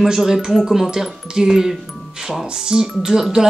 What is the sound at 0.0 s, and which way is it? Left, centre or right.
Speech, centre.